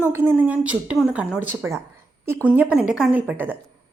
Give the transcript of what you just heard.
നോക്കി നിന്ന് ഞാൻ ചുറ്റുമൊന്ന് കണ്ണോടിച്ചപ്പോഴാണ് ഈ കുഞ്ഞപ്പൻ എന്റെ കണ്ണിൽപ്പെട്ടത്.